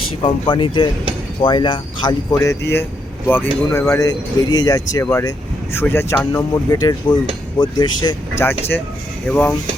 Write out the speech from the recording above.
কোম্পানিতে কয়লা খালি করে দিয়ে বগিগুলো এবারে বেরিয়ে যাচ্ছে, এবারে সোজা 4 নম্বর গেটের উদ্দেশ্যে যাচ্ছে এবং।